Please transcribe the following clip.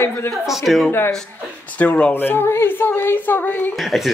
From the fucking window. Still rolling. Sorry, sorry, sorry. It is.